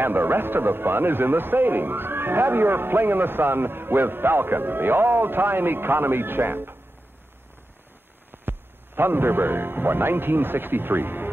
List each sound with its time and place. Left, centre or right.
0.0 s a man's voice: right
8.5 s a man's voice: right